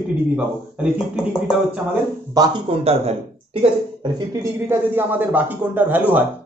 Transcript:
Degree পাবো। তাহলে 50 ডিগ্রিটা হচ্ছে আমাদের বাকি কোণটার ভ্যালু, ঠিক আছে? তাহলে 50 ডিগ্রিটা যদি আমাদের বাকি কোণটার ভ্যালু হয়।